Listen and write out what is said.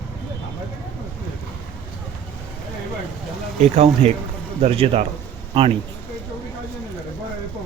एकाहून एक दर्जेदार आणि.